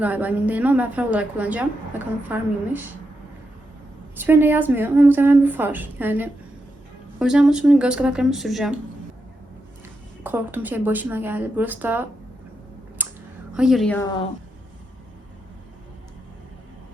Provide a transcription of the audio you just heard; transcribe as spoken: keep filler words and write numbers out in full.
Galiba, emin değilim ama ben far olarak kullanacağım. Bakalım far mıymış? Hiçbirinde yazmıyor ama muhtemelen bu far. Yani o yüzden bunu şimdi göz kapaklarımı süreceğim. Korktuğum şey başıma geldi. Burası da... Hayır ya.